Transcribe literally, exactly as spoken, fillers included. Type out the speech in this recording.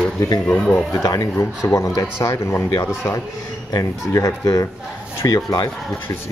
Living room or of the dining room, so one on that side and one on the other side. And you have the tree of life, which is